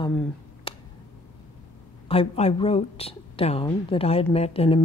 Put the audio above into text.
I wrote down that I had met an